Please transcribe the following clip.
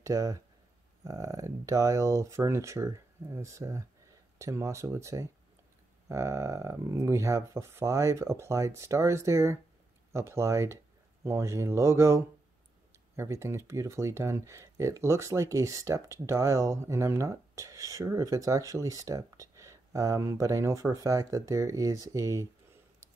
Dial furniture, as Tim Mosso would say. We have 5 applied stars there, applied Longines logo. Everything is beautifully done. It looks like a stepped dial, and I'm not sure if it's actually stepped, but I know for a fact that there is a